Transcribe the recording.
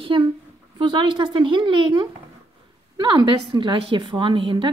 Wo soll ich das denn hinlegen? Na, am besten gleich hier vorne hin. Da